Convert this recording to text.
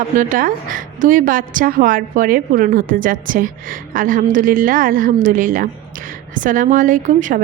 স্বপ্নটা দুই বাচ্চা হওয়ার পরে পূরণ হতে যাচ্ছে। আলহামদুলিল্লাহ, আলহামদুলিল্লাহ। আসসালামু আলাইকুম সবাই।